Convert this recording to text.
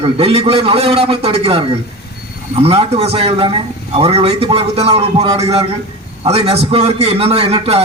டெல்லிக்குள்ளே நுழைய விடாமல் தடுக்கிறார்கள். நம் நாட்டு விவசாயிகள் தானே, அவர்கள் வைத்து பிழைப்புத்தானே அவர்கள் போராடுகிறார்கள். அதை நசுக்குவதற்கு என்னென்ன எண்ணற்ற.